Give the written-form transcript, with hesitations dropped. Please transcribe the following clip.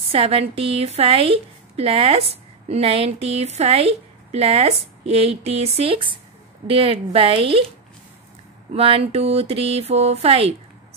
75 plus 95 plus 86 divided by 1 2 3 4 5.